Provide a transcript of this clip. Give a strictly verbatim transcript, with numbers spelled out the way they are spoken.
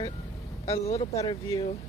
A little better view.